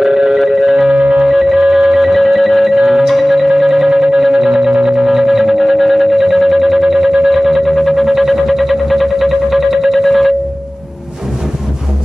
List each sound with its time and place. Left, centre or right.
0.0 s music: centre
0.9 s music: right
1.2 s music: centre
2.1 s music: centre